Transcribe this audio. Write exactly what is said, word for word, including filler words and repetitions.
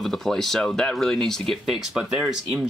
the place, so that really needs to get fixed. But there's M